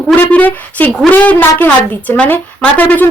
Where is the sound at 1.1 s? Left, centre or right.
Left.